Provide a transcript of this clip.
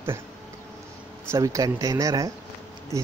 सभी कंटेनर है।